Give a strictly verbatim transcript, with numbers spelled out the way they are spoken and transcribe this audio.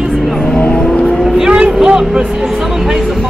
Years ago. If you're in court, Chrissy, and someone pays a fine.